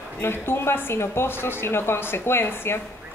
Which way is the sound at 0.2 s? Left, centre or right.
Left.